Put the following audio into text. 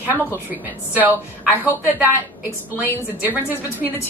Chemical treatments. So I hope that that explains the differences between the two.